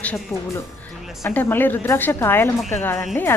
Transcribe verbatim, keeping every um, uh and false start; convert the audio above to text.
పువ్వులు అంటే మళ్ళీ రుద్రాక్ష కాయల మొక్క కాదండి.